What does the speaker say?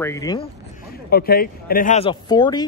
Rating, okay? And it has a 40